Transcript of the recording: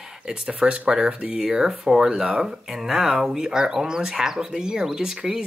It's the first quarter of the year for love, and now we are almost half of the year, which is crazy.